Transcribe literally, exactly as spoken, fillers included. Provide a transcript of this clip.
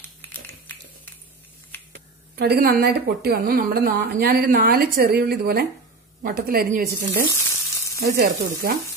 കടുക് നന്നായിട്ട് പൊട്ടി വന്നു. നമ്മുടെ ഞാനൊരു നാല് ചെറിയുള്ളി ഇതുപോലെ വട്ടത്തിൽ അരിഞ്ഞു വെച്ചിട്ടുണ്ട്, അത് ചേർത്ത് കൊടുക്കുക.